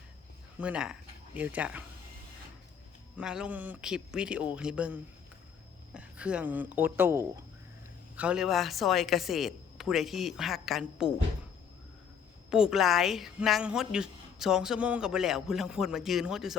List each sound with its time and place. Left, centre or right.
0.6 s speech: centre
3.2 s a woman's voice: centre
12.5 s a woman's voice: centre